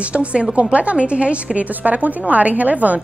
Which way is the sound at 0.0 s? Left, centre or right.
Right.